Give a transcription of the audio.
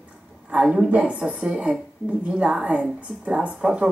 À Loudun, ça c'est un petit village, une petite place, pas trop.